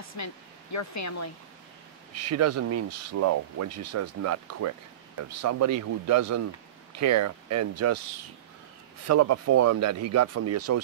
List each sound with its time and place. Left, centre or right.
0.1 s speech: left
2.1 s speech: right
9.0 s speech: right